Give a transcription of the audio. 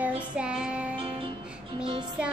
Send me some.